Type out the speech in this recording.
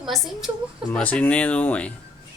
Machine છું. Machine ને શું હોય?